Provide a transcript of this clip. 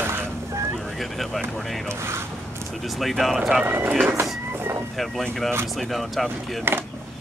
That we were getting hit by a tornado. So just laid down on top of the kids, had a blanket on, just laid down on top of the kids.